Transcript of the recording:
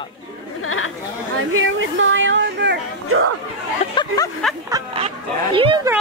I'm here with my armor. You girls.